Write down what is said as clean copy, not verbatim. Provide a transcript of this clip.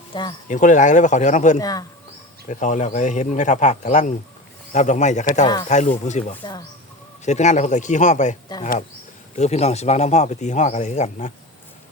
จ้า เห็นคนหลายๆก็เลยไปเขาแถวน้ำเพิ่น จ้า ไปเขาแล้วก็เห็นแม่ทัพภาคกำลังรับดอกไม้จากเข้าเจ้า จ้า ถ่ายรูปจังซี่บ่ จ้า เสร็จงานแล้วเพิ่นก็ขี่ฮ้อไป จ้ะ นะครับหรือพี่น้องสิบางน้ำฮ้อไปตีฮ้อกันอะไรคือกันนะ